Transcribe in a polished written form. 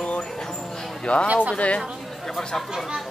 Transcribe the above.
Oh, jauh kita ya. Tiap hari Sabtu baru.